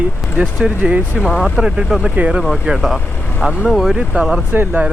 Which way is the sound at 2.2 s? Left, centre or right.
Right.